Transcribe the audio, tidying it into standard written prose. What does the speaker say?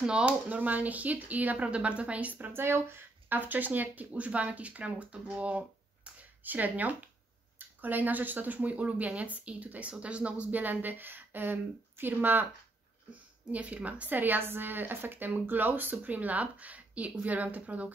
Normalnie hit i naprawdę bardzo fajnie się sprawdzają, a wcześniej jak używałam jakichś kremów, to było średnio. Kolejna rzecz to też mój ulubieniec i tutaj są też znowu z Bielendy. Firma, nie firma, seria z efektem Glow Supreme Lab i uwielbiam te produkty.